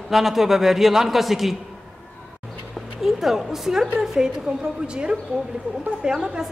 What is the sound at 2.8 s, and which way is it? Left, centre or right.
A man's voice, centre.